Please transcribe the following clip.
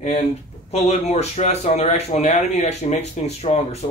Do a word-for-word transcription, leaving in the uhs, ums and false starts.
and put a little more stress on their actual anatomy. It actually makes things stronger. So.